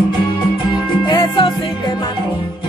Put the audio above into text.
Eso sí que mató.